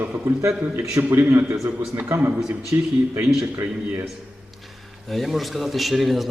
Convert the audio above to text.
Факультету, якщо порівнювати з випускниками вузів Чехії та інших країн ЄС? Я можу сказати, що рівень